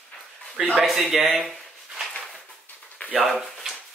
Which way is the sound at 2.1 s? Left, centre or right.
Left.